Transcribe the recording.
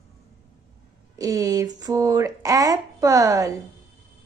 A for apple.